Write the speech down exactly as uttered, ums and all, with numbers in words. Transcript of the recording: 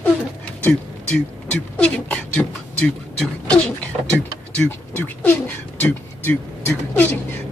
Do, do, do, do, do, do, do, do, do, do, do, do.